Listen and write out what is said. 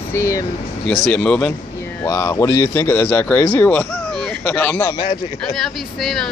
See him. You can see it moving? Yeah. Wow. What do you think? Is that crazy or what? Yeah. I'm not magic. I mean, I be seeing on